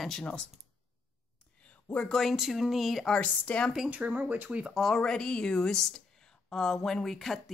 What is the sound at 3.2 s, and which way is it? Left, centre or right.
Speech, left.